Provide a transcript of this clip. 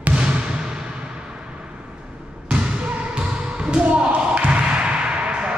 哇！